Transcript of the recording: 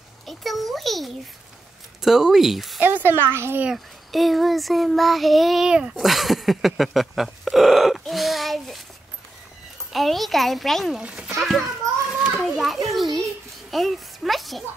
It's a leaf. It's a leaf. It was in my hair. It was in my hair. It was. And we got to bring this back for that leaf and smush it.